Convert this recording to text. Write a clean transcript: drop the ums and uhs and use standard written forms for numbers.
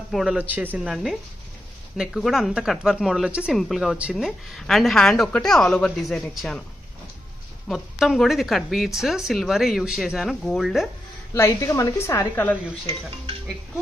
Model వచ్చేసిందండి. Neck కూడా అంత cut work model వచ్చి సింపుల్గా వచ్చింది. అండ్ హ్యాండ్ ఒక్కటే all over design ఇచ్చాను. మొత్తం కూడా ఇది కట్ బీడ్స్ సిల్వరే యూజ్ చేశాను. గోల్డ్ లైట్గా మనకి శారీ కలర్ యూజ్ చేశాను. ఎక్కువ.